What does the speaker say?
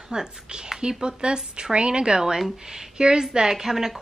Let's keep with this train a-going. Here's the Kevyn.